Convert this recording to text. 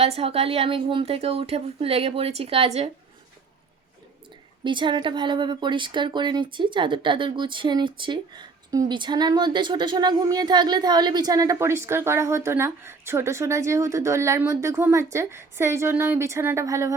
সকালই আমি ঘুম থেকে উঠে লেগে পড়েছি কাজে। বিছানাটা ভালোভাবে পরিষ্কার করে নিচ্ছি, চাদর টাদর গুছিয়ে নিচ্ছি। বিছানার মধ্যে ছোটো সোনা ঘুমিয়ে থাকলে তাহলে বিছানাটা পরিষ্কার করা হতো না। ছোটো সোনা যেহেতু দোলনার মধ্যে ঘুমাচ্ছে, সেই জন্য আমি বিছানাটা ভালোভাবে।